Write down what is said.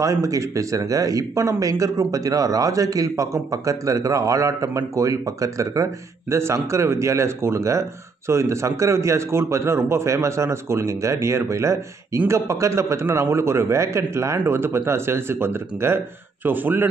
சாய் மகேஷ் பேசுகிறேங்க. இப்போ நம்ம எங்கே இருக்கிறோம் பார்த்தீங்கன்னா, ராஜகீழ்பாக்கம் பக்கத்தில் இருக்கிற ஆலாட்டம்மன் கோயில் பக்கத்தில் இருக்கிற இந்த சங்கர வித்யாலயா ஸ்கூலுங்க. ஸோ இந்த சங்கர வித்யா ஸ்கூல் பார்த்தீங்கன்னா ரொம்ப ஃபேமஸான ஸ்கூலுங்க. இங்கே நியர்பையில் இங்கே பக்கத்தில் பார்த்தீங்கன்னா நம்மளுக்கு ஒரு வேக்கண்ட் லேண்ட் வந்து பார்த்தீங்கன்னா சேல்ஸுக்கு வந்திருக்குங்க. So full.